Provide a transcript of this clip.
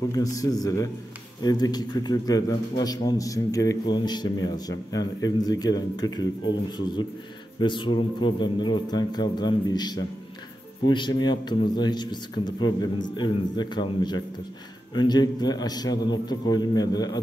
Bugün sizlere evdeki kötülüklerden ulaşmanız için gerekli olan işlemi yazacağım. Yani evinize gelen kötülük, olumsuzluk ve sorun problemleri ortadan kaldıran bir işlem. Bu işlemi yaptığımızda hiçbir sıkıntı probleminiz evinizde kalmayacaktır. Öncelikle aşağıda nokta koyduğum yerlere